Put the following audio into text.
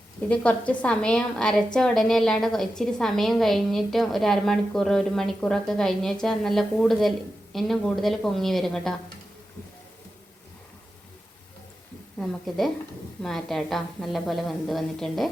ഇത് കുറച്ച് സമയം അരച്ച ഉടനെ അല്ലാണ്ട് ഇച്ചിരി സമയം കഴിഞ്ഞിട്ട് ഒരു അരമണിക്കൂർ ഒരു മണിക്കൂറൊക്കെ കഴിഞ്ഞ് വെച്ചാൽ നല്ല കൂടുതൽ എന്നും കൂടുതൽ പൊങ്ങി വരും കേട്ടോ. നമുക്കിത് മാറ്റാം കേട്ടോ. നല്ലപോലെ വെന്ത് വന്നിട്ടുണ്ട്.